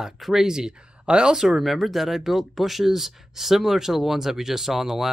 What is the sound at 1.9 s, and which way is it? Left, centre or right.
Speech, centre.